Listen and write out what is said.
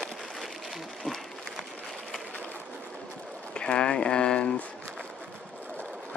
Okay, and